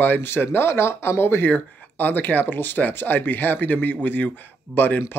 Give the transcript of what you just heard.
Biden said, no, no, I'm over here on the Capitol steps. I'd be happy to meet with you, but in public.